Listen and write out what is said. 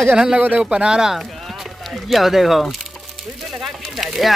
जलन लगो देखो पनारा, यह देखो।